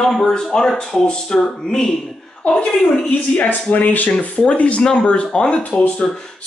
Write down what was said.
Numbers on a toaster mean? I'll be giving you an easy explanation for these numbers on the toaster.